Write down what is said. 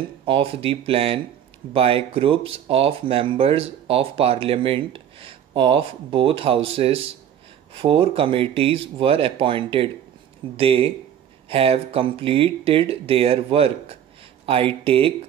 Of the plan by groups of members of Parliament of both houses, 4 committees were appointed. They have completed their work. I take